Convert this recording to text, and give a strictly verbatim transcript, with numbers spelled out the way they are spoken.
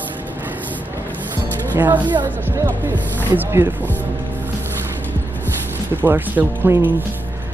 Yeah, it's beautiful. People are still cleaning.